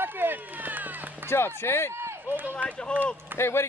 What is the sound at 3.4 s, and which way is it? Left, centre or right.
Speech, left.